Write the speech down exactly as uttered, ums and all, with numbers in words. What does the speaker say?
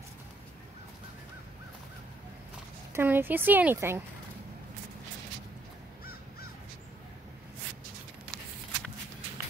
Tell me if you see anything.